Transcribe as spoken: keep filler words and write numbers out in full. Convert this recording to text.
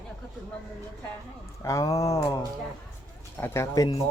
เนี่ยเขาถึงมามุงหลังคาให้ อ๋อ อาจจะเป็น